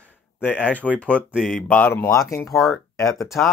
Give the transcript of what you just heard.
They actually put the bottom locking part at the top.